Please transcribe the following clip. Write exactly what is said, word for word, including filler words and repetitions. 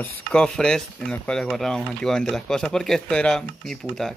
Cofres en los cuales guardábamos antiguamente las cosas, porque esto era mi puta.